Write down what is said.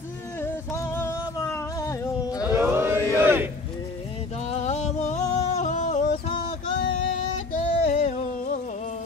様よ。枝も栄えてよ。